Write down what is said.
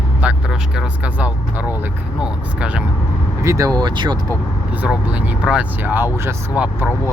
Так трошки розказав ролик, ну, скажімо, відео отчёт по зробленій праці, а уже свап проводив.